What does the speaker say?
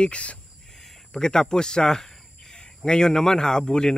Pagkatapos ngayon naman hahabulin.